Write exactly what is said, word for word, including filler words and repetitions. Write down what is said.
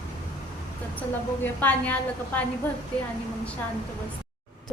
तर चला बघूया, पाणी आलं का पाणी भरते आणि मग शांत बसते.